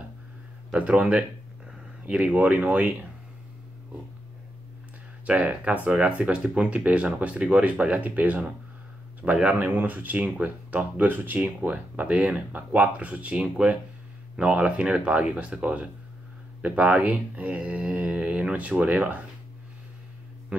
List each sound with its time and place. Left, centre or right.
0.7 s speech: right
5.2 s speech: right
9.2 s a man's voice: centre
9.6 s speech: right